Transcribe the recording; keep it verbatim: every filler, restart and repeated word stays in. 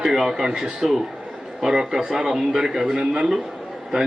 ఆకాంక్షిస్తూ మరొక్కసారి అందరికీ అభినందనలు.